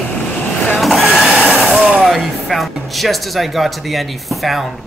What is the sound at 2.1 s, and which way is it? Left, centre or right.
Speech, centre.